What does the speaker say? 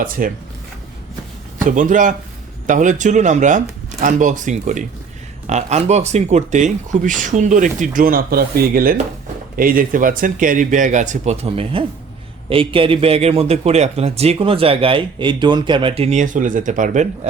আছে। তো বন্ধুরা, তাহলে চলুন আমরা আনবক্সিং করি। আর আনবক্সিং করতেই খুবই সুন্দর একটি ড্রোন আপনারা পেয়ে গেলেন। এই দেখতে পাচ্ছেন ক্যারি ব্যাগ আছে প্রথমে। হ্যাঁ, এই ক্যারি ব্যাগের মধ্যে করে আপনারা যে কোনো জায়গায় এই ড্রোন ক্যামেরাটি নিয়ে চলে যেতে পারবেন।